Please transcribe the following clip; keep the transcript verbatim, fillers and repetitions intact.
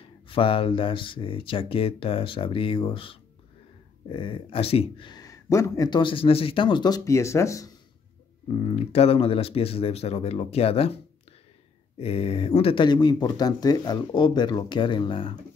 Faldas, eh, chaquetas, abrigos, eh, así. Bueno, entonces necesitamos dos piezas. Cada una de las piezas debe estar overlockeada. Eh, un detalle muy importante al overlockear en la